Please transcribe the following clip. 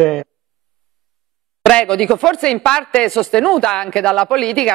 Prego, dico forse in parte sostenuta anche dalla politica.